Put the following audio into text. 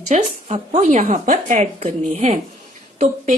आपको यहाँ पर ऐड करने हैं। तो।